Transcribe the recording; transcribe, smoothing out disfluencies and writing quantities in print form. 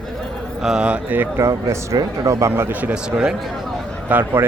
এই একটা রেস্টুরেন্ট, এটাও বাংলাদেশি রেস্টুরেন্ট। তারপরে।